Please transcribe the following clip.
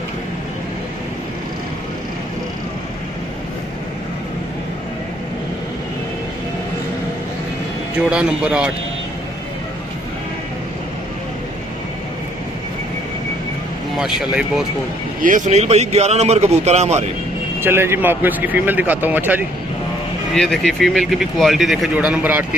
जोड़ा नंबर 8। माशाल्लाह बहुत खूब। ये सुनील भाई 11 नंबर कबूतर है हमारे। चलें जी मैं आपको इसकी फीमेल दिखाता हूँ। अच्छा जी ये देखिए फीमेल की भी क्वालिटी देखें जोड़ा नंबर 8 की।